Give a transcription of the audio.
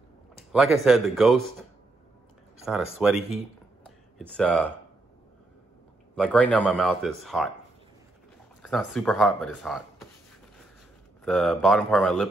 Like I said, the Ghost, it's not a sweaty heat. It's like right now my mouth is hot. It's not super hot, but it's hot. The bottom part of my lip